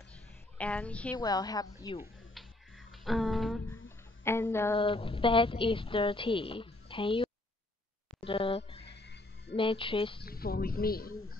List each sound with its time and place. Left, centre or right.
0.1 s a sound: centre
1.1 s speech: centre
2.9 s a sound: centre
4.2 s speech: centre
4.7 s a woman's voice: left
8.8 s music: left
9.6 s a woman's voice: left
10.2 s speech: left
11.1 s television: left